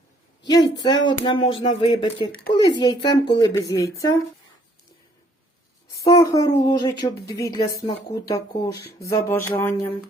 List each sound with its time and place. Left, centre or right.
0.4 s speech: centre
6.1 s speech: centre